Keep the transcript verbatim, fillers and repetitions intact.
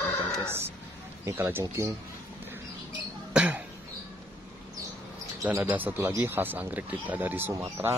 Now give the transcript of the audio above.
Guys, ini kalajengking. Dan ada satu lagi khas anggrek kita dari Sumatera.